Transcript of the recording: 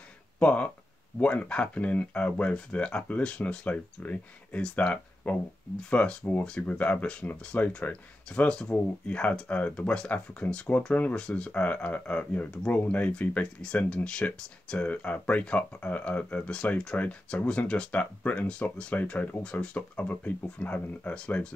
But what ended up happening with the abolition of slavery is that, well, first of all, obviously with the abolition of the slave trade. So first of all, you had the West African Squadron, which is the Royal Navy basically sending ships to break up the slave trade. So it wasn't just that Britain stopped the slave trade, also stopped other people from having slaves.